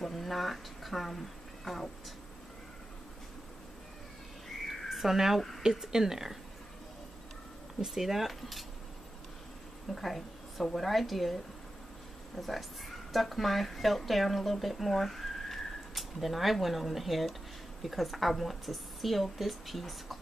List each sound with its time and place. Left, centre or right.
0.0 s a sound: centre
4.9 s speech: centre
7.8 s speech: centre
9.9 s a woman's voice: centre
12.4 s speech: centre
15.9 s speech: centre